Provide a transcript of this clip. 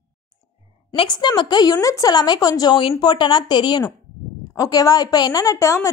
Next நமக்கு units எல்லாமே கொஞ்சம் இம்பார்ட்டண்ட்டாக தெரியணும். ஓகேவா? இப்போ என்னென்ன டேர்ம்